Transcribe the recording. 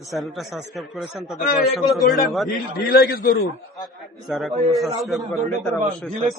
চ্যানেলটা সাবস্ক্রাইব করেছেন তাদেরকে অসংখ্য ধন্যবাদ। ঢিল হয়ে গেছে গরু। যারা এখনো সাবস্ক্রাইব করেনি তারা অবশ্যই।